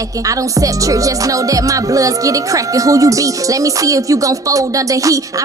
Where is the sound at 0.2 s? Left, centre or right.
Right.